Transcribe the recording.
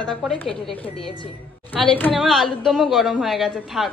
আলাদা করে কেটে রেখে দিয়েছি। আর এখানে আমার আলুর দমও গরম হয়ে গেছে, থাক।